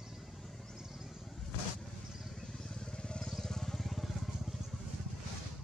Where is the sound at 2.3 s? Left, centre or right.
Centre.